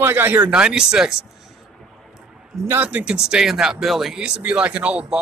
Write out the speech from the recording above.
I got here in 96, nothing can stay in that building. It used to be like an old